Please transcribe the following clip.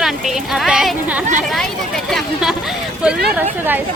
Aunty. Full rush guys.